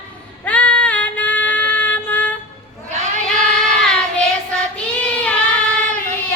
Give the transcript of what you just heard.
નામ. કયા દેશથી.